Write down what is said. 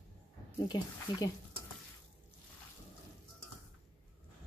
Nike, nike.